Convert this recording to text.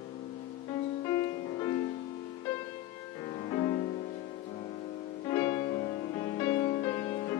(no speech)